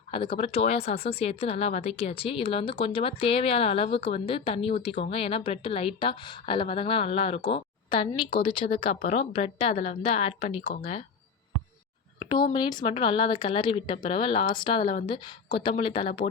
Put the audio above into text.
அதுக்கப்புறம் சோயா சாஸும் சேர்த்து நல்லா வதக்கியாச்சு. இதில் வந்து கொஞ்சமாக தேவையான அளவுக்கு வந்து தண்ணி ஊற்றிக்கோங்க. ஏன்னா ப்ரெட்டு லைட்டாக அதில் வதங்கினா நல்லாயிருக்கும். தண்ணி கொதித்ததுக்கப்புறம் ப்ரெட்டை அதில் வந்து ஆட் பண்ணிக்கோங்க. 2 மினிட்ஸ் மட்டும் நல்லா அதை கிளறி விட்ட பிறகு லாஸ்ட்டாக அதில் வந்து கொத்தமல்லி தழை போட்டு.